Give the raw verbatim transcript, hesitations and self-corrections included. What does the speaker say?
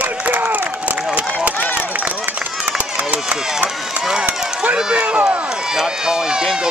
You know whose fault that was, Coach? That was the Turner, Turner's fault, not calling bingo.